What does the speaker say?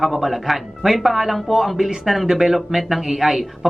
Kababalaghan. Ngayon pa nga lang po, ang bilis na ng development ng AI.